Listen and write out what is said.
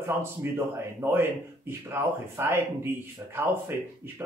Pflanzen wir doch einen neuen. Ich brauche Feigen, die ich verkaufe. Ich